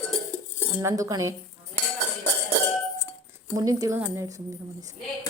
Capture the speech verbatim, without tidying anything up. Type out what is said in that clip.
ಹನ್ನೊಂದು ಕಣೆ. ಮುಂದಿನ ತಿಂಗಳು ಹನ್ನೆರಡು. ಸುಮ್ಮನೆ ಮನಸ್ಸು.